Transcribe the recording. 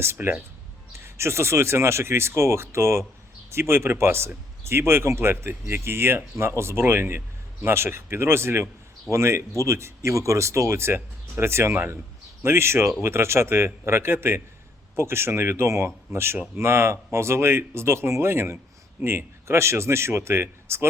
Сплять. Що стосується наших військових, то ті боєприпаси, ті боєкомплекти, які є на озброєнні наших підрозділів, вони будуть і використовуються раціонально. Навіщо витрачати ракети, поки що невідомо на що? На мавзолей з дохлим Леніним? Ні, краще знищувати склади.